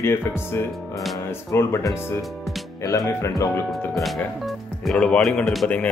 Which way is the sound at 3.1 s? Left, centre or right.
Left.